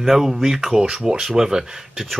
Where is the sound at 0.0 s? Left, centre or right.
Centre.